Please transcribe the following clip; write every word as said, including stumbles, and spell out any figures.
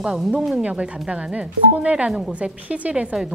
운동 능력을 담당하는 소뇌라는 곳의 피질에서의.